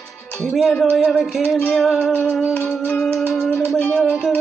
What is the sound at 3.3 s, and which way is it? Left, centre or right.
Music, centre.